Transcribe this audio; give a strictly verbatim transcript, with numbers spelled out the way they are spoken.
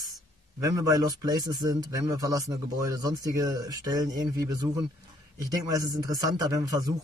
Wenn wir bei Lost Places sind, wenn wir verlassene Gebäude, sonstige Stellen irgendwie besuchen, ich denke mal, es ist interessanter, wenn wir versuchen,